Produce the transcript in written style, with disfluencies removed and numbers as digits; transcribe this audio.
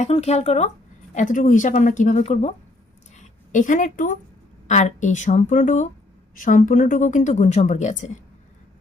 এখন খেয়াল করো, এতটুকু হিসাব আমরা কিভাবে করব। এখানে 2 আর এই সম্পূর্ণটুকু কিন্তু গুণ সম্পর্কে আছে।